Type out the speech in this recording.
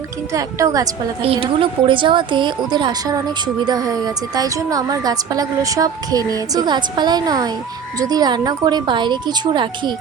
কিন্তু একটাও গাছপালা থাকে না। ইটগুলো পড়ে যাওয়াতে ওদের আসার অনেক সুবিধা হয়ে গেছে, তাই জন্য আমার গাছপালাগুলো সব খেয়ে নিয়েছে। শুধু গাছপালাই নয়, যদি রান্না করে বাইরে কিছু রাখি।